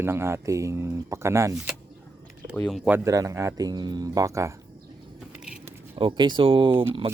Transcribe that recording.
Ng ating pakanan o yung kwadra ng ating baka. Okay, so.